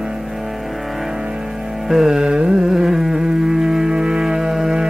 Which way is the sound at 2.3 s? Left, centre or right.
Right.